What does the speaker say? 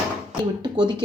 விட்டு கொதிக்க.